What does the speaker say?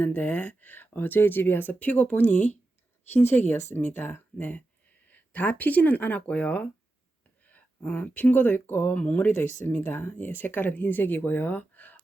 저희 집에 와서 피고 보니 흰색이었습니다. 네, 다 피지는 않았고요. 핀 거도 있고 몽어리도 있습니다. 예, 색깔은 흰색이고요.